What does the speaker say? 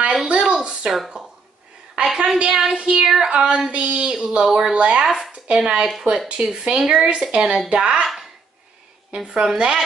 My little circle. I come down here on the lower left and I put two fingers and a dot. And from that